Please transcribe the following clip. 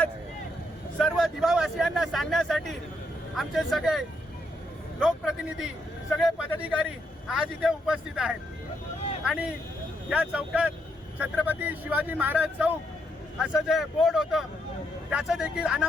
सर्व दिवावासियांना सांगण्यासाठी आमचे सगळे लोकप्रतिनिधी, सगळे पदाधिकारी आज इथे उपस्थित आहेत आणि या चौकात छत्रपती शिवाजी महाराज चौक असं जे बोर्ड होतं, त्याचं देखील.